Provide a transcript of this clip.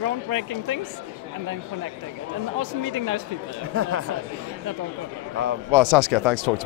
Groundbreaking things and then connecting it and also meeting nice people. That's all good. Well, Saskia, thanks for talking to